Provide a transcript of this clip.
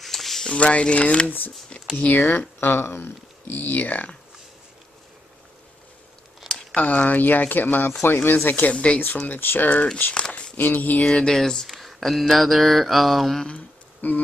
Write-ins here. Yeah. Yeah, I kept my appointments. I kept dates from the church. In here, there's another